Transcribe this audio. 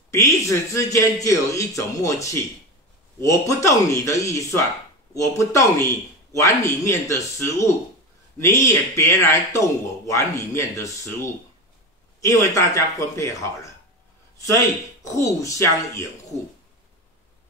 彼此之间就有一种默契，我不动你的预算，我不动你碗里面的食物，你也别来动我碗里面的食物，因为大家分配好了，所以互相掩护。